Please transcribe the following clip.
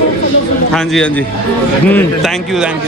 हाँ जी हाँ जी, thank you thank you.